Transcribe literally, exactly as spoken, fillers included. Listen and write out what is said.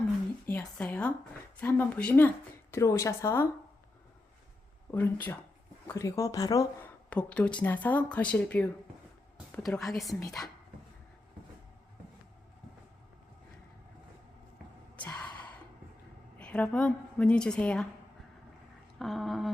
문이었어요. 그래서 한번 보시면 들어오셔서 오른쪽 그리고 바로 복도 지나서 거실 view 보도록 하겠습니다. 자, 네, 여러분 문의 주세요. 어...